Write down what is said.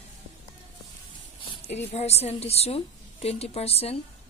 River send দিছোঁ 20%।